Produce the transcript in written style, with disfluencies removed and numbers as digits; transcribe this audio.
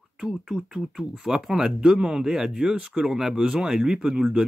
Tout, tout, tout, tout. Il faut apprendre à demander à Dieu ce que l'on a besoin et lui peut nous le donner.